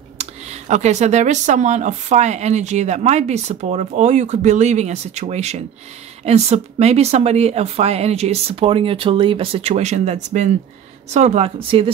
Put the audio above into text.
Okay, so there is someone of fire energy that might be supportive, or you could be leaving a situation. And so maybe somebody of fire energy is supporting you to leave a situation that's been sort of like, see, this.